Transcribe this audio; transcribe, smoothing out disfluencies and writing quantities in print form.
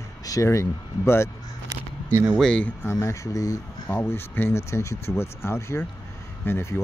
Sharing. But in a way, I'm actually always paying attention to what's out here. And if you